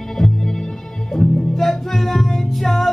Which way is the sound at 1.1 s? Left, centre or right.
Centre.